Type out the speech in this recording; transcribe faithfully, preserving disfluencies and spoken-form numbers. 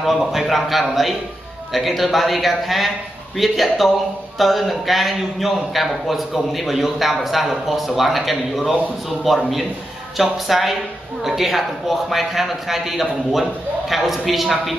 រយម្ភៃប្រាំករណី ដែលគេត្រូវបានរាយការណ៍ថាវាទាក់ទងទៅនឹងការញុះញង់ការបំពុលសង្គមនេះ បើយោងតាមប្រសាសន៍លោកផុសសវណ្ណ អគ្គនាយករងក្រសួងព័ត៌មាន ចុះផ្សាយគេហទំព័រខ្មែរថានៅថ្ងៃទីដប់ប្រាំបួនខែឧសភាឆ្នាំពីរ